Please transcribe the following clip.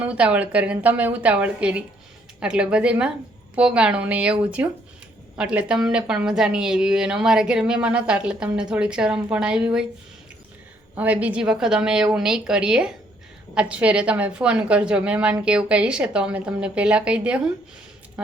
ઉતાવળ કરીને તમે ઉતાવળ કરી એટલે બધેમાં પોગાણું નહીં એવું થયું, એટલે તમને પણ મજા નહીં આવી હોય અને અમારા ઘરે મહેમાન હતા એટલે તમને થોડીક શરમ પણ આવી હોય. હવે બીજી વખત અમે એવું નહીં કરીએ. આજ ફેરે તમે ફોન કરજો, મહેમાન કે એવું કંઈ હશે તો અમે તમને પહેલાં કહી દેવું.